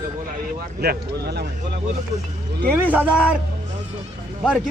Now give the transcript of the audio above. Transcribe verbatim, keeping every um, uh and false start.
तेवीस हजार. बर.